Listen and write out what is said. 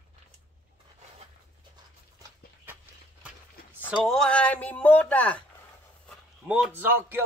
Số 21 à. Một giò kiệu.